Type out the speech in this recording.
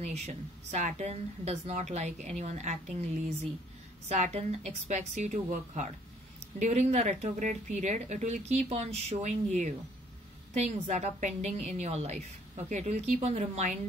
Saturn does not like anyone acting lazy. Saturn expects you to work hard. During the retrograde period, it will keep on showing you things that are pending in your life. Okay, it will keep on reminding.